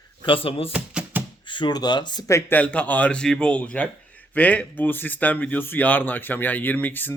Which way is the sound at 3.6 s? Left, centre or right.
Left.